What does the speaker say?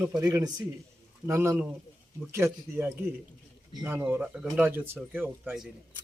ಪರಿಗಣಿಸಿ ನನ್ನನ್ನು ಮುಖ್ಯ ಅತಿಥಿಯಾಗಿ ನಾನು ಗಣರಾಜ್ಯೋತ್ಸವಕ್ಕೆ ಹೋಗ್ತಾ ಇದ್ದೀನಿ.